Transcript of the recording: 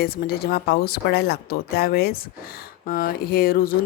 म्हणजे जेव्हा पाऊस पडायला लागतो त्यावेळेस हे रुजून.